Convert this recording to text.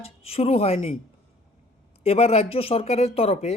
শুরু হয়নি। এবার রাজ্য সরকারের তরফে।